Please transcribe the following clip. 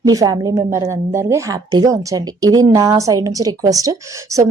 మీ family members అందరినీ హ్యాపీగా ఉంచండి. ఇది నా సైడ్ నుంచి రిక్వెస్ట్. సో.